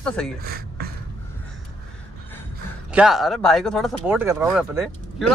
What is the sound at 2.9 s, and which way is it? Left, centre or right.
Speech, centre.